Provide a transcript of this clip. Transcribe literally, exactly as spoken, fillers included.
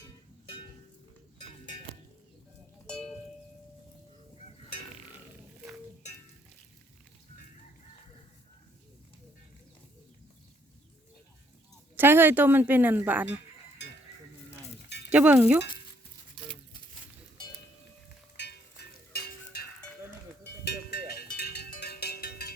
ใช้เฮยตัวมันเป็นอันบาท จะเบิ่งอยู่